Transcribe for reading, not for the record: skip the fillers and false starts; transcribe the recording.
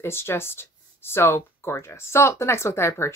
It's just so gorgeous. So the next book that I purchased